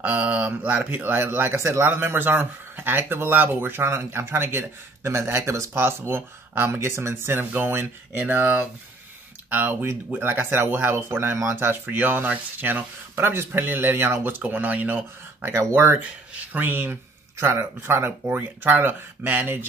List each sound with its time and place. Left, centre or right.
0.0 s speech: right
14.4 s speech: right
15.7 s speech: right
16.3 s speech: right